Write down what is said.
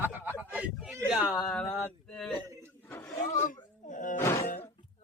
Jalan.